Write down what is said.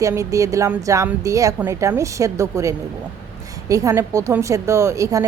আমি দিয়ে দিলাম জাম দিয়ে এখন এটা আমি সেদ্ধ করে নেব। এখানে প্রথম সেদ্ধ, এখানে।